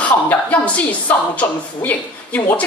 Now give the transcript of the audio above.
陷入陰司，受盡苦刑，要我即。